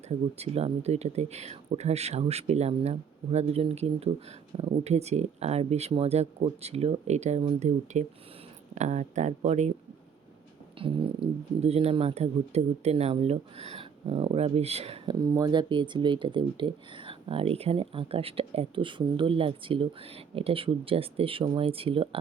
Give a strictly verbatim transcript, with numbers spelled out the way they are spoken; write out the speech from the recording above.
ঘুরছিল। আমি তো এটাতে ওঠার সাহস পেলাম না। ওরা দুজন কিন্তু উঠেছে আর বেশ মজা করছিল এটার মধ্যে উঠে। আর তারপরে দুজনে মাথা ঘুরতে ঘুরতে নামলো। ওরা বেশ মজা পেয়েছিল এটাতে উঠে। আর এখানে আকাশটা এত সুন্দর লাগছিল, এটা সূর্যাস্তের সময় ছিল।